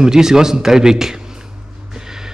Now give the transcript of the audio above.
Wir diese ganzen Teil weg.